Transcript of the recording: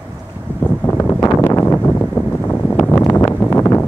(no speech)